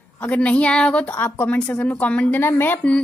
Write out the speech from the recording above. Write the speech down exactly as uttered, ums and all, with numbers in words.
अगर नहीं आया होगा तो आप कमेंट सेक्शन में कमेंट देना, मैं अपने।